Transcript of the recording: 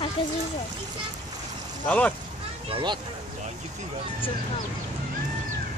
A căzut jos. L-a luat? L-a luat? L-a înghițit, gata. Ciocan.